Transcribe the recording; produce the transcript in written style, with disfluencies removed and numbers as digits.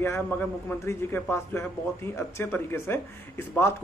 है, मगर मुख्यमंत्री जी के पास जो है बहुत ही अच्छे तरीके से इस बात को।